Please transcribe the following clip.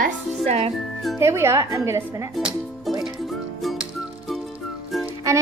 So here we are. I'm gonna spin it. Oh, wait. And